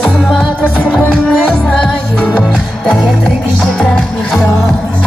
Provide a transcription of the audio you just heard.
Сама так себе не знаю, так як ти більше так ніхто.